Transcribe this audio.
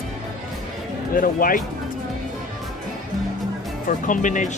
Little white for combination.